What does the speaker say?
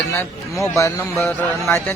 नाही, mobile number नाही.